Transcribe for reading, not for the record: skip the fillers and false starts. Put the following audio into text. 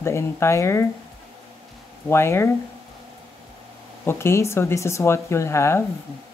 The entire wire. Okay, so this is what you'll have.